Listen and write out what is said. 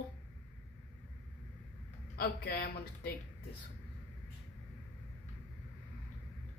Okay, I'm gonna take this one.